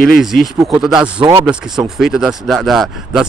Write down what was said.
Ele existe por conta das obras que são feitas, das